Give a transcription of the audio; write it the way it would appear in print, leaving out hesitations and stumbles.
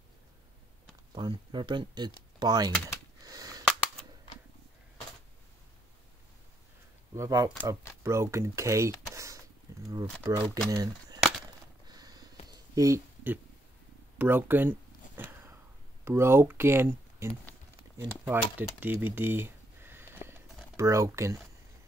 One weapon is fine. What about a broken case? Broken in. He is broken. Broken inside the DVD. Broken.